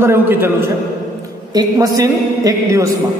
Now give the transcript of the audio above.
એવું કીધેલું છે, એક મશીન એક દિવસમાં.